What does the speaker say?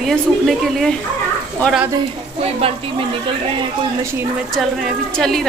सूखने के लिए, और आधे कोई बाल्टी में निकल रहे हैं, कोई मशीन में चल रहे हैं, अभी चल ही रहा।